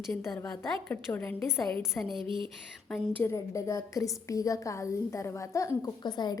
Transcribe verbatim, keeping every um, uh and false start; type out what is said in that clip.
తర్వాత ఇక్కడ చూడండి, సైడ్స్ అనేవి మంచి రెడ్గా క్రిస్పీగా కాలిన తర్వాత ఇంకొక సైడ్.